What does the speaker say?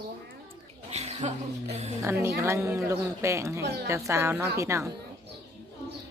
ตอนนี้กำลังลงแป้งให้เจ้าสาวเนาะพี่น้อง